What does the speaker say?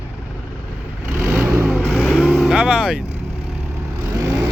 Dawaj!